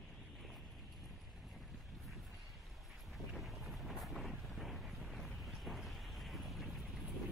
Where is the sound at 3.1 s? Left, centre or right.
Centre.